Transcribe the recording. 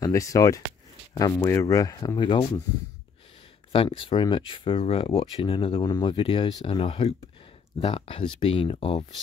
And this side, and we're golden. Thanks very much for watching another one of my videos, and I hope that has been of